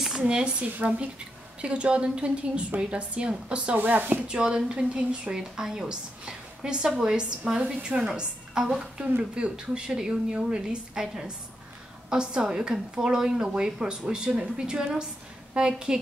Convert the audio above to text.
This is Nancy from Pick Jordan 23.cn. Also, we are Pick Jordan 23 on use. Please with my YouTube channels. I work to review to show you new release items. Also, you can follow in the wapers with your YouTube channels. Like.